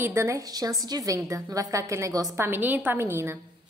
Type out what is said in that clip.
Né? Chance de venda. Não vai ficar aquele negócio pra menino e pra menina.